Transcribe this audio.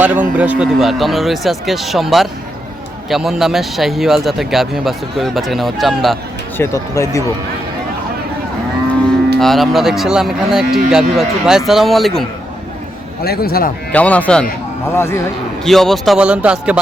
এবং বৃহস্পতিবার। তো আমরা রয়েছে আজকে সোমবার। কেমন দামে শাহিওয়াল যাতে গাভী বাছুর করে বাচ্চা কেনা হচ্ছে আমরা সে তথ্যটাই দিব। আর আমরা দেখছিলাম এখানে একটি গাভী বাছুর। ভাই আসসালামু আলাইকুম। ওয়ালাইকুম সালাম। কেমন আছেন? ভালো আছি ভাই। কি অবস্থা বলেন তো আজকে?